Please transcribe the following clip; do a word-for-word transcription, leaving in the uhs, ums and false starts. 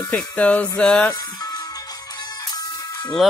Pick those up. Love.